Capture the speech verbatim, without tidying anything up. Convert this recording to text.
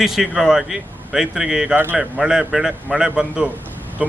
ಶೀಘ್ರವಾಗಿ ರೈತರಿಗೆ ಈಗಾಗಲೇ ಮಳೆ ಬೆಳೆ ಮಳೆ ಬಂದು ತುಂಬ.